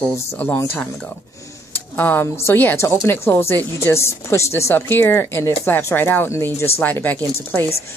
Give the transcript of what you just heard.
A long time ago. So yeah, to open it, close it, you just push this up here and it flaps right out, and then you just slide it back into place.